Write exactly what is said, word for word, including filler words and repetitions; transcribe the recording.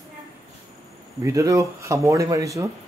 ভিডিঅ'টো সামৰণি মাৰিছোঁ।